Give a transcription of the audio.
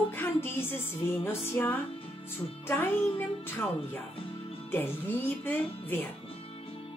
Kann dieses Venusjahr zu deinem Traumjahr der Liebe werden.